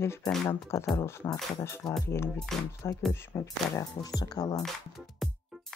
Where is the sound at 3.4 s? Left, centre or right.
Left.